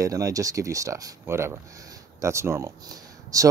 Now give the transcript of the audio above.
And I just give you stuff, whatever. That's normal. So.